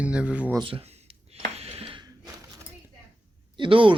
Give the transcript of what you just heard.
Не вивозить. Іду.